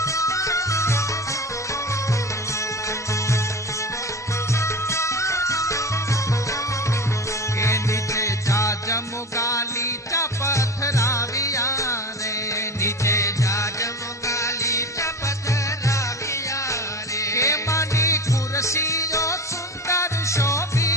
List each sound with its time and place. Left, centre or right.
0.0 s music: left
4.5 s music: left
7.6 s music: left